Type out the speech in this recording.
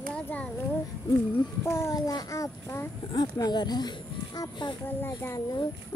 जानु। पोला आपा। आपमा गर। आपा कोला जानु।